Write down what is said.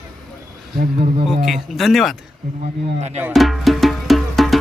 त्याचबरोबर ओके, धन्यवाद. सन्माननीय धन्यवाद.